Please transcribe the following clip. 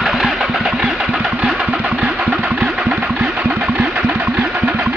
(no speech)